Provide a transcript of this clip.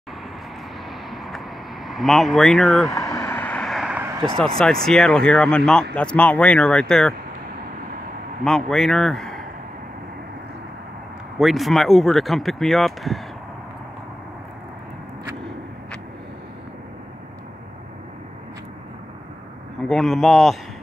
Mount Rainier, just outside Seattle here. I'm in that's Mount Rainier right there. Mount Rainier. Waiting for my Uber to come pick me up. I'm going to the mall.